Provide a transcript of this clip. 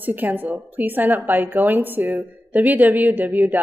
To cancel, please sign up by going to www.